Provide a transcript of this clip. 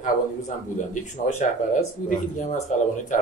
هوانیروز هم بودن. یکیشون آقای شهپرست بود، یکی دیگه هم از خلبانای.